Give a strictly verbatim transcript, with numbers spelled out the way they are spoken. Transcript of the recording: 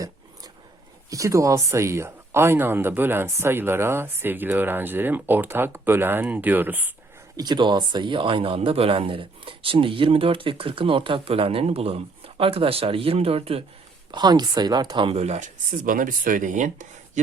İki doğal sayıyı aynı anda bölen sayılara sevgili öğrencilerim ortak bölen diyoruz. İki doğal sayıyı aynı anda bölenleri. Şimdi yirmi dört ve kırkın ortak bölenlerini bulalım. Arkadaşlar yirmi dördü hangi sayılar tam böler? Siz bana bir söyleyin.